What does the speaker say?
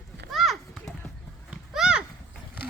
Пас! Пас!